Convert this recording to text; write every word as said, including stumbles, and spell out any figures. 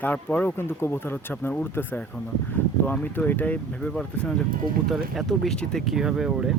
তারপরেও কিন্তু কবুতর হচ্ছে আপনার উড়তেছে এখনও। তো আমি তো এটাই ভেবে পারতেছি না যে কবুতর এত বৃষ্টিতে কীভাবে ওড়ে।